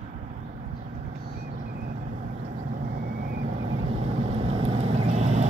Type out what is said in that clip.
(no speech)